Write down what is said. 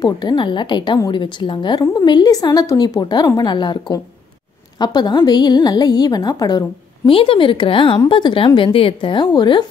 போட்டு நல்லா டைட்டாக மூடி வச்சிடலாங்க. ரொம்ப மெல்லிசான துணி போட்டால் ரொம்ப நல்லாயிருக்கும். அப்போ தான் வெயில் நல்லா ஈவனாக படரும். மீதம் இருக்கிற 50 கிராம் வெந்தயத்தை ஒரு